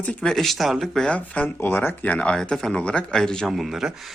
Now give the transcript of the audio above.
Ve eşit ağırlık veya fen olarak, yani AYT fen olarak ayıracağım bunları.